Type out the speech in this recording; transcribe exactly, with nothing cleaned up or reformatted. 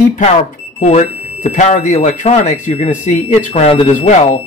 Power port to power the electronics, you're gonna see it's grounded as well.